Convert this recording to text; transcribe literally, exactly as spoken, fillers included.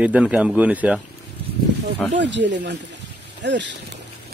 Danka am goonaysaa. Waa ku boojeelay maanta. Eber.